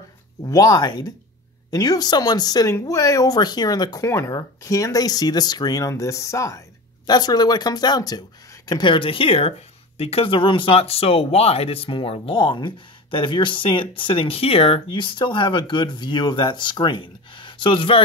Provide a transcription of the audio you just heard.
Wide, and you have someone sitting way over here in the corner, can they see the screen on this side? That's really what it comes down to. Compared to here, because the room's not so wide, it's more long, that if you're sitting here, you still have a good view of that screen. So it's very